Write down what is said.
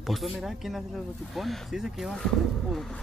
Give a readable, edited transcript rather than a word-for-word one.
Pues mira, ¿quién hace los chupones? Sí, dice que va a hacer.